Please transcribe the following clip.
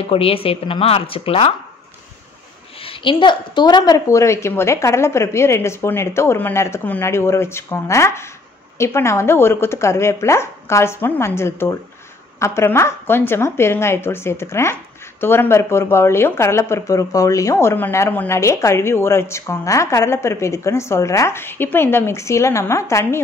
கொடியை சேர்த்து நம்ம அரைச்சிக்கலாம். இந்த துவரம்பருப்பு ஊற வைக்கும் போதே கடலைப்பருப்பையும் 2 ஸ்பூன் எடுத்து 1 மணி நேரத்துக்கு முன்னாடி ஊற வச்சுக்கோங்க. இப்போ நான் வந்து ஒரு கொத்து கருவேப்பிலை, 1/4 ஸ்பூன் மஞ்சள் தூள், அப்புறமா கொஞ்சமாக பெருங்காயத்தூள் சேர்த்துக்கிறேன். துவரம்பருப்பு ஒரு பவுலையும் கடலைப்பருப்பு ஒரு பவுலையும் 1 மணி நேரம் முன்னாடியே கழுவி ஊற வச்சுக்கோங்க. கடலைப்பருப்பு எதுக்குன்னு சொல்கிறேன். இப்போ இந்த மிக்சியில் நம்ம தண்ணி